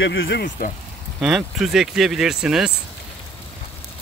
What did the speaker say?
Ekleyebiliriz değil mi usta? Hı, tuz ekleyebilirsiniz.